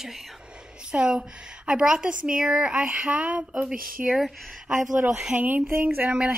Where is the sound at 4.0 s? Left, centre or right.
Centre.